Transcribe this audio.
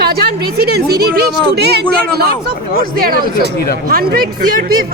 Shahjahan residence, ED reached today and there are lots of force there also. 100 CRPF.